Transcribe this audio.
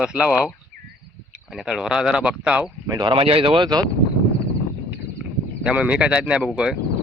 बसला वाव आणि आता ढोरा जरा बघता आहो, म्हणजे ढोरा माझ्या जवळच होत, त्यामुळे मी काय जायत नाही बघू काय.